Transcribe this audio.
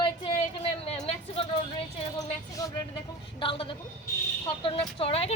রয়েছে এখানে Mexican road রয়েছে। দেখুন মেক্সিকান রোড, দেখুন ডালটা দেখুন খতরনাক চড়া।